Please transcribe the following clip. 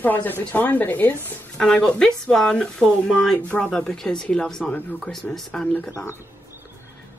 Surprise every time, but it is. And I got this one for my brother because he loves Nightmare Before Christmas, and look at that.